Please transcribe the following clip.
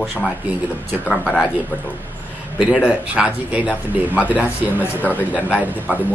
ആഘോഷമാക്കിയെങ്കിലും ചിത്രം പരാജയപ്പെട്ടു. പിന്നീട് ഷാജി കൈലാസിന്റെ മദിരാശി എന്ന ചിത്രത്തിൽ 2013